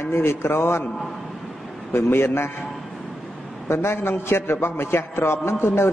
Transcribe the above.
នេះវាក្រនវាមានណាស់ ប៉ុន្តែក្នុងចិត្តរបស់ម្ចាស់ទ្រព្យហ្នឹងគឺនៅ។